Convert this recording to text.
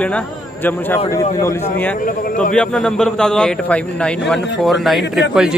लेना, German shepherd की इतनी नॉलेज नहीं है। तो अभी अपना नंबर बता दो आप। 85914900।